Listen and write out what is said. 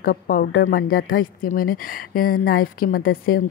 का पाउडर बन जाता है, इसलिए मैंने नाइफ़ की मदद से।